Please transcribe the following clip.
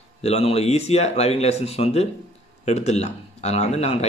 இதில் வந்து உங்களுக்கு ஈஸியாக டிரைவிங் லைசன்ஸ் வந்து எடுத்துடலாம். அதனால் வந்து நாங்கள்.